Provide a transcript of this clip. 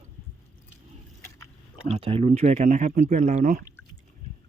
เอาใจลุ้นช่วยกันนะครับ เพื่อนๆเราเนาะ